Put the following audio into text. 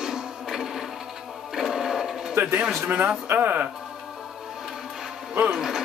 That damaged him enough. Whoa.